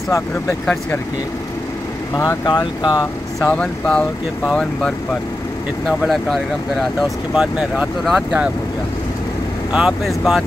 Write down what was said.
लाख रुपए खर्च करके महाकाल का सावन पाव के पावन पर्व पर इतना बड़ा कार्यक्रम करा था। उसके बाद मैं रातों रात गायब हो गया। आप इस बात।